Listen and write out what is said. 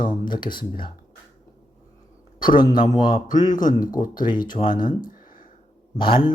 처음 느꼈습니다. 푸른 나무와 붉은 꽃들의 조화는 말로